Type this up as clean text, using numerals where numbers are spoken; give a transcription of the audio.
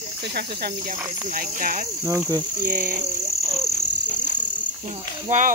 Social media person like that. Okay. Yeah. Wow.